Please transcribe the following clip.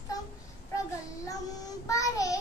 प्रगल्लं परे।